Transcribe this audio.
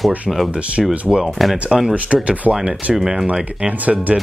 Portion of the shoe as well. And it's unrestricted Flyknit too, man. Like Anta did